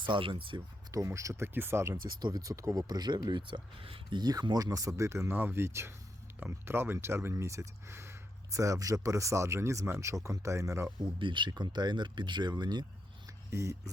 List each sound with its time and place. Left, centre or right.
0.0 s speech: right
0.9 s speech: right
2.2 s speech: right
2.8 s speech: right
4.5 s speech: right
11.2 s speech: right
13.2 s a sound: right